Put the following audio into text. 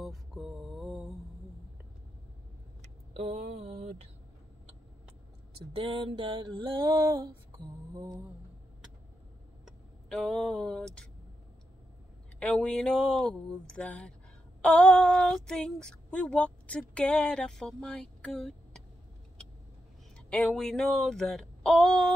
God. God. To them that love God. God. And we know that all things will work together for my good. And we know that all.